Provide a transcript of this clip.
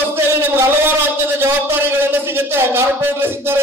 ನಮ್ಗೆ ಹಲವಾರು ಹಂತದ ಜವಾಬ್ದಾರಿಗಳೆಲ್ಲ ಸಿಗುತ್ತೆ. ಕಾರ್ಪೊರೇಟರ್ ಸಿಗ್ತಾರೆ.